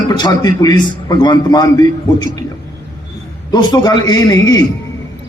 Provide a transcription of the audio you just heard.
پچھاتی پولیس بھگونت مان دی ہو چکی آ۔ دوستو، گل ایہہ نہیں گی۔